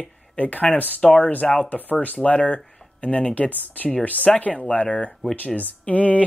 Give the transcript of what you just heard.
It kind of stars out the first letter, and then it gets to your second letter, which is E.